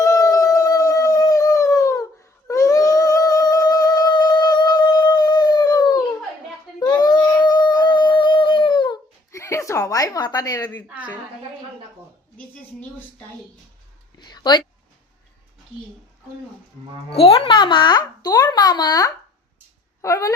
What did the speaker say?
সবাই মাথা নেড়ে দিচ্ছে। This is new style. ওই কি কোন? কোন মামা? তোর মামা আবার বলে।